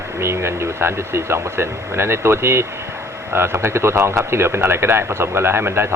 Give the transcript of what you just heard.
มีเงินอยู่ 3.42%เพราะฉะนั้นในตัวที่ สำคัญคือตัวทองครับที่เหลือเป็นอะไรก็ได้ผสมกันแล้วให้มันได้ท